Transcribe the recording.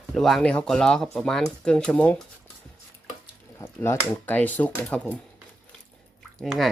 ระหว่างนี้เขาก็รอครับประมาณครึ่งชั่วโมง ครับรอจนไก่สุกนะครับผม ง่ายๆ